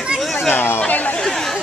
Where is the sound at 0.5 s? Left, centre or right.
Left.